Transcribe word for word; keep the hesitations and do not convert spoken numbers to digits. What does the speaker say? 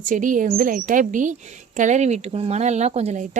செடியை வந்து லைட்டாக இப்படி கிளறி விட்டுக்கணும். மணல்லாம் கொஞ்சம் லைட்டாக.